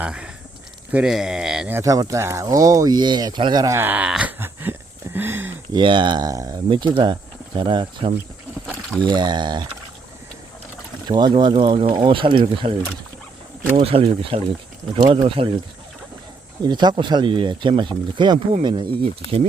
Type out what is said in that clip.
그래, 내가 잡았다. 오, 예, 잘 가라. 이야, 멋지다. 자라, 참. 이야. 좋아, 좋아, 좋아, 좋아. 오, 살려줄게, 살려줄게. 오, 살려줄게, 살려줄게. 좋아, 좋아, 살려줄게. 이렇게 자꾸 살려줘야 제맛입니다. 그냥 부으면은 이게 재미.